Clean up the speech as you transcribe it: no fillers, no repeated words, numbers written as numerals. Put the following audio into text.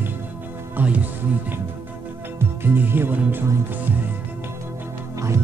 Are you sleeping? Can you hear what I'm trying to say? I